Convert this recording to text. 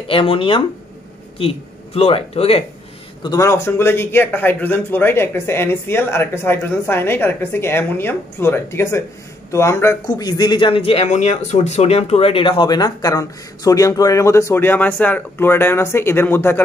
Ammonium কি fluoride. ওকে, তো তোমার অপশনগুলো কি কি? একটা হাইড্রোজেন ফ্লোরাইড, একটা হচ্ছে NaCl, আর একটা হচ্ছে হাইড্রোজেন সায়ানাইড, আর একটা হচ্ছে কি অ্যামোনিয়াম ফ্লোরাইড, ঠিক আছে? তো আমরা খুব ইজিলি জানি যে ammonia sodium chloride এটা হবে না, কারণ সোডিয়াম ক্লোরাইডের মধ্যে সোডিয়াম আছে আর ক্লোরাইড আয়ন আছে, এদের মধ্যে।